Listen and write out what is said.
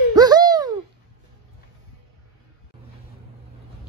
Woohoo!